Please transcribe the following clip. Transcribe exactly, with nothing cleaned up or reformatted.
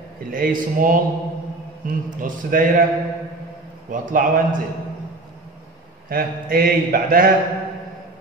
ال A small، نص دايرة واطلع وانزل. ها، A بعدها.